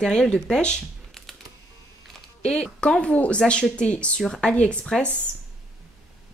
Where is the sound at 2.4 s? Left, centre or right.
Centre.